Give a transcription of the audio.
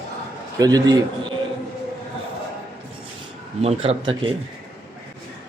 কেউ যদি মন খারাপ থাকে।